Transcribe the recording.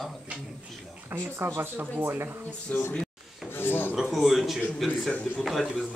Таким шляхом. А яка ваша воля? Все Україна. Враховуючи 50 депутатів, ви